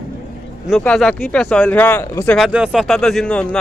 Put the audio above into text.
No caso aqui, pessoal, você já deu uma sortadazinha.